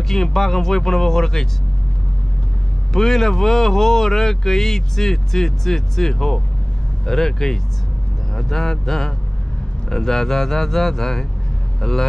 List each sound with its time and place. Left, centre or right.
0.1 s speech: centre
2.9 s speech: centre